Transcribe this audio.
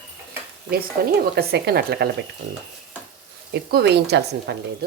వేసుకొని ఒక సెకండ్ అట్లా కలబెట్టుకుందాం. ఎక్కువ వేయించాల్సిన పని లేదు.